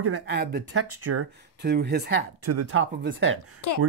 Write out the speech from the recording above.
We're going to add the texture to his hat, to the top of his head. Okay.